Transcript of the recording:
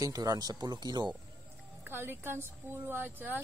Duran 10 kilo. Kalikan 10 aja.